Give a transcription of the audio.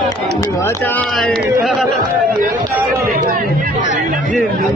Nửa chai.